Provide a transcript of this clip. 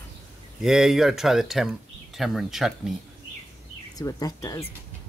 Yeah, you got to try the tamarind chutney. See what that does.